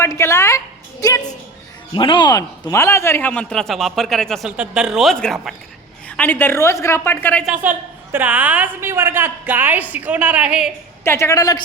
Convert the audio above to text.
केलाय तेच. म्हणून तुम्हाला जर ह्या मंत्राचा वापर करायचा असेल तर दररोज गृहपाठ करा. आणि दररोज गृहपाठ करायचा असेल तर आज मी वर्गात काय शिकवणार आहे त्याच्याकडे लक्ष.